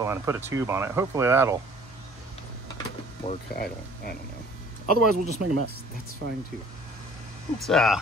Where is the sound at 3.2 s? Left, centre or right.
Left.